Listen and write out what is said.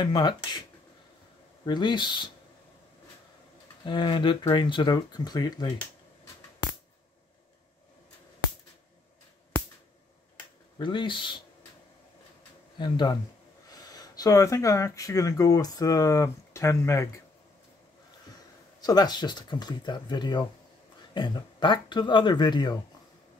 Much. Release, and it drains it out completely. Release, and done. So I think I'm actually going to go with the 10 meg. So that's just to complete that video. And back to the other video.